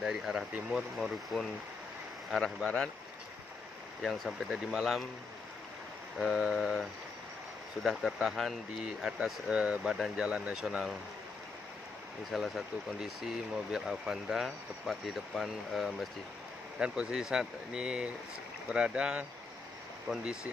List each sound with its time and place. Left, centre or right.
0.0 s speech: centre
4.0 s speech: centre
6.1 s speech: centre
12.3 s speech: centre
20.1 s speech: right